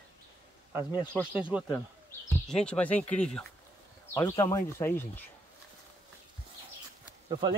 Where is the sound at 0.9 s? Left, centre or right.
Centre.